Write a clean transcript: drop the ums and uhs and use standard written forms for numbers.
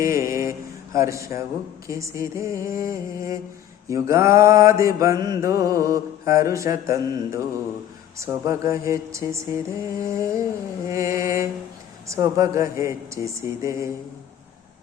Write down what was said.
ಹರ್ಷ ಉಕ್ಕಿಸಿದೆ. ಯುಗಾದಿ ಬಂದು ಹರುಷ ತಂದು ಸೊಬಗ ಹೆಚ್ಚಿಸಿದೆ, ಸೊಬಗ ಹೆಚ್ಚಿಸಿದೆ.